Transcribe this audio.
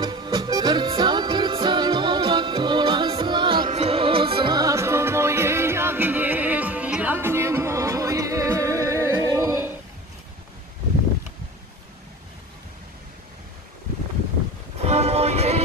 Krca, krca, nova kola, zlato, zlato moje jagnje, jagnje moje. Moje.